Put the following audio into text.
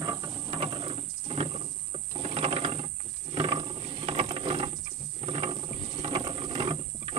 (no speech)